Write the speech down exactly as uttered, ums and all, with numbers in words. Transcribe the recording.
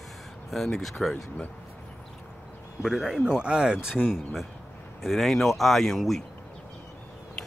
That nigga's crazy, man. But it ain't no I in team, man. And it ain't no I in we.